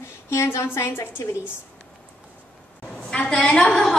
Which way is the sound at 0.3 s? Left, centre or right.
Left.